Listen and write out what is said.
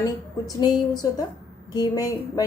कुछ नहीं यूज़ होता, घी में।